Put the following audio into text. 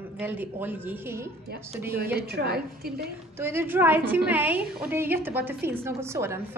Väldigt oljig hy. så det är Ja, då är det jättebra. Dry till dig. Då är det dry till mig och det är jättebra att det finns något sådant.